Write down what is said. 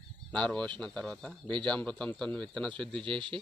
నారు పోసిన తర్వాత బీజామృతంతో విత్తన శుద్ధి చేసి.